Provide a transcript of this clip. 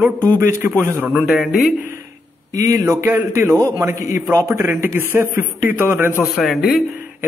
2 BHK portions రెండు ఉంటాయండి. ఈ లొకాలిటీలో మనకి ఈ ప్రాపర్టీ రెంట్కి ఇస్తే 50,000 రెంట్స్ వస్తాయండి.